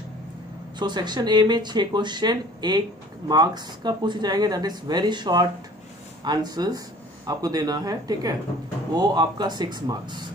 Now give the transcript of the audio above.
So section A में 6 question 1 marks का पूछे जाएंगे, that is very short answers आपको देना है, ठीक है, वो आपका 6 मार्क्स।